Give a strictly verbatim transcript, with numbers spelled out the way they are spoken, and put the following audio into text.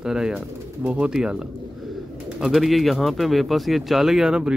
है यार, बहुत ही आला। अगर ये यहाँ पे मेरे पास ये चल गया ना।